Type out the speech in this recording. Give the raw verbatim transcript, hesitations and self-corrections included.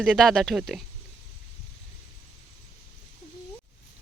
ते दादा ठेवतोय.